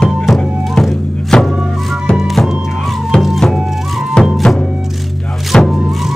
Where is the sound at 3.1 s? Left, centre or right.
Centre.